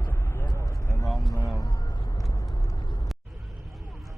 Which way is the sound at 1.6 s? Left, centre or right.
Left.